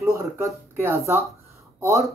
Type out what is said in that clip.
हरकत के अज़ा और।